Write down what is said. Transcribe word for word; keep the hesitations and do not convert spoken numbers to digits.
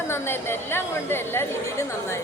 നന്നായിരുന്നു. എല്ലാം കൊണ്ട് എല്ലാ രീതിയിലും നന്നായിരുന്നു.